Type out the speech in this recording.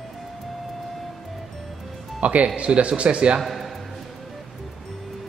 Oke, sudah sukses ya.